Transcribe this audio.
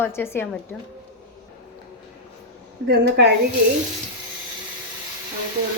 Purchase ചെയ്യാൻ പറ്റും. ഇതൊന്ന് കഴുകി നമുക്ക്.